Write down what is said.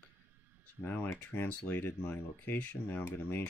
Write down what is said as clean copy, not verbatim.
So now I've translated my location. Now I'm going to main